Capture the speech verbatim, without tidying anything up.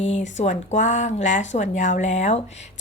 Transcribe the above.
ส่วนกว้างและส่วนยาวแล้ว